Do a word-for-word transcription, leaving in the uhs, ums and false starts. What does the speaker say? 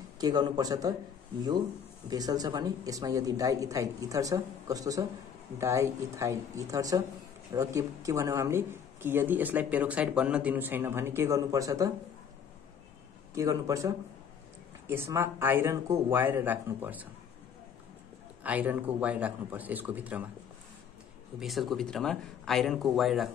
के गर्नुपर्छ त? यो भेसल छ भने यसमा यदि डाइइथाइल इथर छ, कस्तो छ? डाइइथाइल इथर छ। र के के भन्यौँ हामीले कि यदि यसलाई पेरोक्साइड बन्न दिनु छैन भने के गर्नुपर्छ त? के गर्नुपर्छ? यसमा आइरनको वायर राख्नुपर्छ, आइरनको वायर राख्नुपर्छ। यसको भित्रमा, भेसलको भित्रमा आइरनको वायर राख्नु।